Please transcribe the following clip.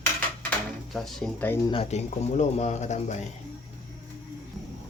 Tapos hintayin natin kumulo, mga katambay.